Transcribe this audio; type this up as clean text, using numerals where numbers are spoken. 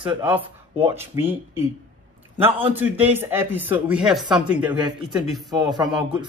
Of Watch Me Eat. Now on today's episode, we have something that we have eaten before from our good